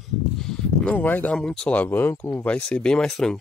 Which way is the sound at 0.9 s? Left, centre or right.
Left.